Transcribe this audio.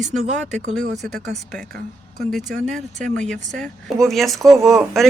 Існувати, коли оце така спека. Кондиціонер — це моє все. Обов'язково.